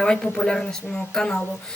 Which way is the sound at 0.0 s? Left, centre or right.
Centre.